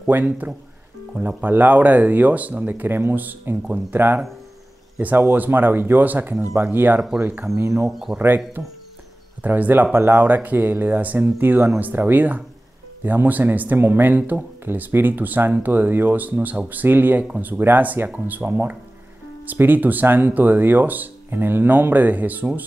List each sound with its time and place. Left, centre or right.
0.0 s speech: right
7.5 s speech: right
9.4 s speech: right